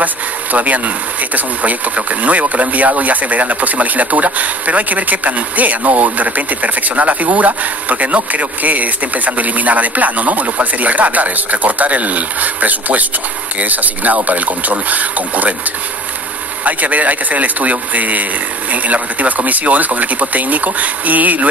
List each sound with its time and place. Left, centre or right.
0.0 s speech: right
16.6 s speech: right